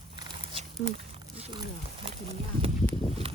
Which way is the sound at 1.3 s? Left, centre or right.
Centre.